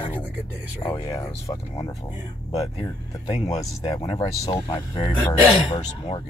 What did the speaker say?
Back in the good days, right? Oh yeah, it was fucking wonderful. Yeah. But here, the thing was is that whenever I sold my very first reverse mortgage,